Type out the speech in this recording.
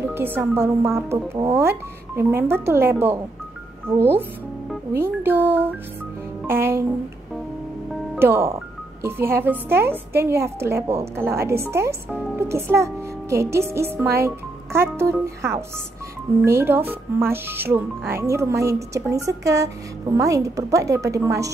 Lukis gambar rumah apa pun, remember to label roof, windows and door. If you have a stairs, then you have to label. Kalau ada stairs, lukislah. Okay, this is my cartoon house made of mushroom. Ha, ini rumah yang teacher paling suka. Rumah yang diperbuat daripada mushroom.